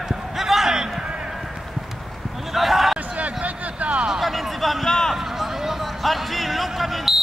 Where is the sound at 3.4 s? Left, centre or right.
Right.